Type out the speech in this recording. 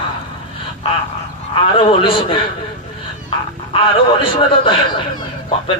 আরো বলিস না, আরো বলিস না দাদা, বাপের।